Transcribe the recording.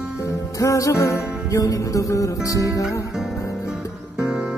다정한 연인도 부럽지가 않아.